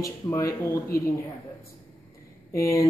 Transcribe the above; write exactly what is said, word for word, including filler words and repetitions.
My old eating habits. And